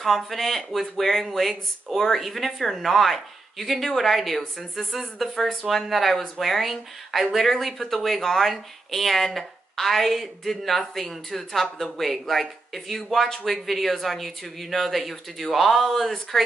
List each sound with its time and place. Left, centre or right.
0.0 s a woman's voice: centre